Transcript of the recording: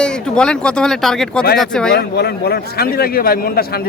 একটু বলেন কত হলে টার্গেট কত যাচ্ছে ভাই? বলেন বলেন বলেন, শান্তি লাগিয়ে ভাই, মনটা শান্তি।